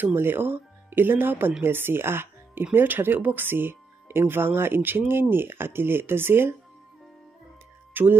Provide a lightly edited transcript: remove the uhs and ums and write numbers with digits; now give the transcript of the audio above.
Chu mawle aw, i la naupan hmel si a, i hmeltha reuh bawk si, engvanga inthen ngei nih a ti leh ta zel. Tul.